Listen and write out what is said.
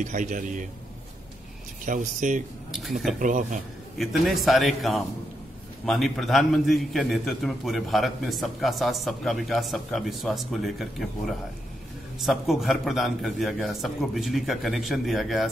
दिखाई जा रही है, क्या उससे मतलब प्रभाव है? इतने सारे काम माननीय प्रधानमंत्री जी के नेतृत्व में पूरे भारत में सबका साथ, सबका विकास, सबका विश्वास को लेकर के हो रहा है। सबको घर प्रदान कर दिया गया, सबको बिजली का कनेक्शन दिया गया।